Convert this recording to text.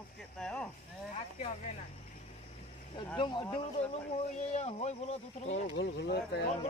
ᱠᱮᱫ ᱛᱟᱭ᱾ ᱮᱠᱫᱚᱢ ᱟᱹᱰᱤ ᱫᱚ ᱟᱞᱚᱢ ᱤᱭᱟᱹᱭᱟ, ᱦᱚᱭ ᱵᱚᱞᱚᱜ ᱛᱚ ᱛᱷᱚᱲᱟ᱾ ᱛᱚᱞ ᱜᱷᱳᱞ ᱜᱷᱳᱞ ᱛᱟᱭᱚᱢ᱾